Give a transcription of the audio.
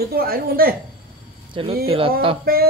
Tôi ai luôn đây. Cho lúc từ là tao.